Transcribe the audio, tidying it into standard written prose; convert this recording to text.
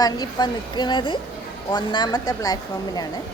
ഇപ്പം നിൽക്കുന്നത് ഒന്നാമത്തെ പ്ലാറ്റ്ഫോമിലാണ്.